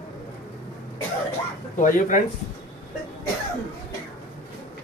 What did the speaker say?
तो आइए फ्रेंड्स।